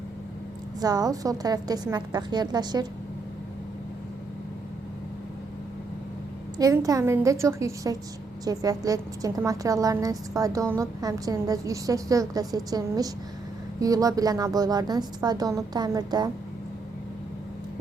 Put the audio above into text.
Zal, sol tərəfdə isə mətbəx yerləşir. Evin təmirində çox yüksək keyfiyyətli tikinti materiallarından istifadə olunub, həmçinin də yüksək zövqlə seçilmiş yuyula bilən aboylardan istifadə olunub təmirdə.